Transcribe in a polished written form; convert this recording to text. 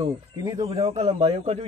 किन्हीं दो भुजाओं का लंबाइयों का जो।